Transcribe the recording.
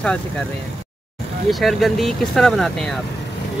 साल से कर रहे हैं। ये शकरकंदी किस तरह बनाते हैं आप?